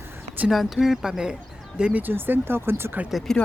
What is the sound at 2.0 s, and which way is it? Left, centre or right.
Speech, right.